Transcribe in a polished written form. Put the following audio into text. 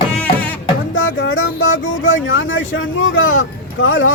அந்த கடம்ப குக ஞான சண்முகா காலா.